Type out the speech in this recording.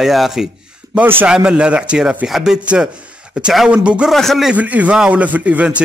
يا أخي، ماهوش عمل هذا احترافي. حبيت تعاون بوقرة خليه في ال U20 ولا في ال U21.